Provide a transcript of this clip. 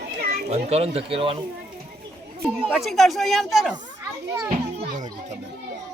બંધ કરો ને ધકેલવાનું. પછી કરશો, અહીંયા આવતા રહો.